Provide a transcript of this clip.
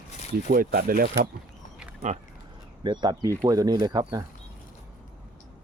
ปลีกล้วยตัดได้แล้วครับ อ่ะ เดี๋ยวตัดปลีกล้วยตัวนี้เลยครับนะ